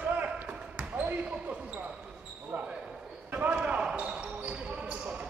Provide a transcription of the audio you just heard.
Ale i pod koszulka. Dobra.